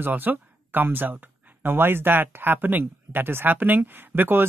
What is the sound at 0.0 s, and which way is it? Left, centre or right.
Speech, right.